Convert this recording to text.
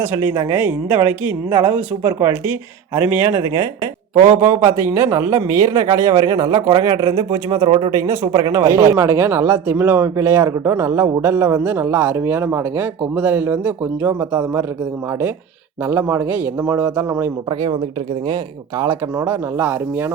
சொல்லியிருந்தாங்க. இந்த விலைக்கு இந்த அளவு சூப்பர் குவாலிட்டி அருமையானதுங்க. போக போக பார்த்தீங்கன்னா நல்ல மீறின காளையாக வருங்க. நல்லா குரங்காட்டிருந்து பூச்சி மாத்திரை ஓட்டு விட்டிங்கன்னா சூப்பர் கண்ணா வரும் மாடுங்க. நல்லா திமிழ அமைப்பிலையாக இருக்கட்டும், நல்லா உடலில் வந்து நல்லா அருமையான மாடுங்க. கொம்பு தலையில் வந்து கொஞ்சம் பத்தாத மாதிரி இருக்குதுங்க மாடு. நல்ல மாடுங்க. எந்த மாடு பார்த்தாலும் நம்மளை முற்றக்கே வந்துக்கிட்டு இருக்குதுங்க. காலக்கண்ணோட நல்லா அருமையான.